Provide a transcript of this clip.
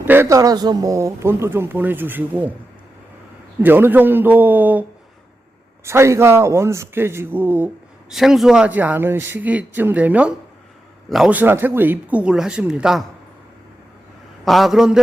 때에 따라서 뭐 돈도 좀 보내주시고 이제 어느 정도 사이가 원숙해지고 생소하지 않은 시기쯤 되면 라오스나 태국에 입국을 하십니다. 그런데.